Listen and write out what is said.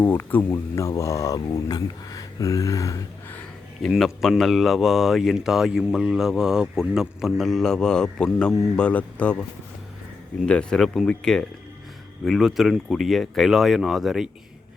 Work முன்னவா முன்னன் என்னப்பன் அல்லவா என் தாயும் அல்லவா பொன்னப்பன் அல்லவா பொன்னம்பலத்தவா. இந்த சிறப்புமிக்க வில்வத்துடன் கூடிய கைலாயநாதரை.